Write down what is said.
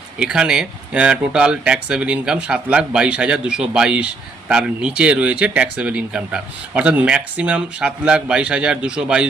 এখানে total taxable income 7,22,222, তার নিচে রয়েছে ট্যাক্সেবল ইনকামটা, অর্থাৎ ম্যাক্সিমাম 7,22,222।